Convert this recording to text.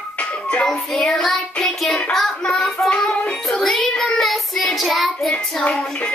Don't feel like picking up my phone, so leave a message at the tone.